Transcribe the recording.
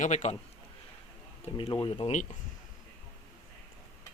เข้าไปก่อน จะมีรูอยู่ตรงนี้